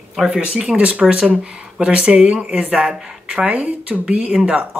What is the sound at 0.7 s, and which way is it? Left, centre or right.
Speech, right.